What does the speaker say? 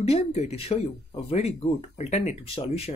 Today I'm going to show you a very good alternative solution.